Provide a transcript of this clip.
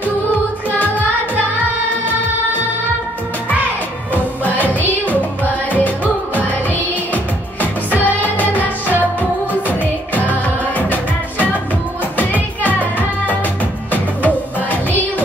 Тут холода. Эй! Лумбали, лумбали, лумбали. Все это наша музыка, это наша музыка. Лумбали.